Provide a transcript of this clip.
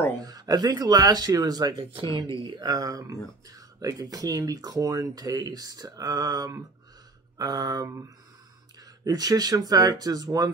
I think last year was like a candy, like a candy corn taste. Nutrition fact is one.